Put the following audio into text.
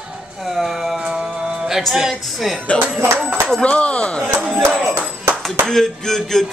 Accent. Accent. There we go. All right. It's a good, good, good.